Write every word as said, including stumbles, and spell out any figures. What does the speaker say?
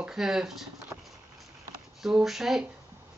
Curved door shape.